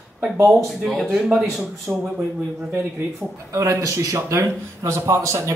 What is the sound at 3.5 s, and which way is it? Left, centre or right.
A man's voice, right.